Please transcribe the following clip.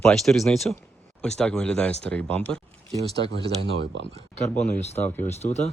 Бачите різницю? Ось так виглядає старий бампер. І ось так виглядає новий бампер. Карбонові вставки ось тут.